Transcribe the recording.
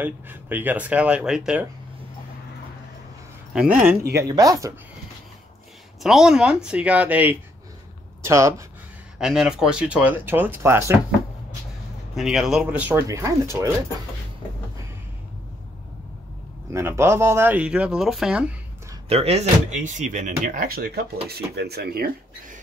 But you got a skylight right there. And then you got your bathroom. It's an all-in-one, so you got a tub, and then of course your toilet. Toilet's plastic. Then you got a little bit of storage behind the toilet. And then above all that, you do have a little fan. There is an AC vent in here. Actually, a couple AC vents in here.